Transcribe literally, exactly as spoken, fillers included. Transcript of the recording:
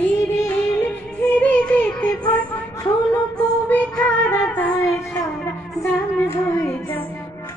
ফিরে এলে হেরে যেতে ভয়, শোনো কবিতারা গায় সারা গান হয়ে যায়।